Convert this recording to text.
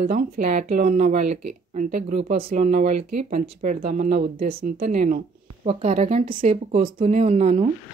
వెళ్దాం, ఫ్లాట్లో ఉన్న వాళ్ళకి అంటే గ్రూప్ హౌస్లో ఉన్న వాళ్ళకి పంచి పెడదామన్న ఉద్దేశంతో నేను ఒక అరగంట సేపు కోస్తూనే ఉన్నాను.